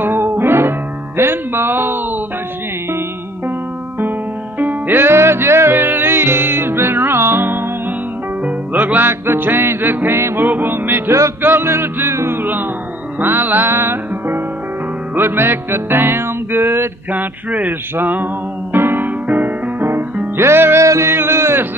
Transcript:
Pinball machine. Yeah, Jerry Lee's been wrong. Look like the change that came over me took a little too long. My life would make a damn good country song. Jerry Lee Lewis.